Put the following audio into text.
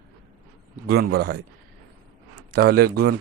গুণন বলা হয়। তাহলে গুণন।